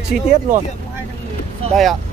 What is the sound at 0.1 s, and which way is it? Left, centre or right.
Speech, right.